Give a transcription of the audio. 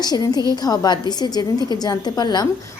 সেদিন থেকেই খাওয়া বাদ দিছে, যেদিন থেকে জানতে পারলাম।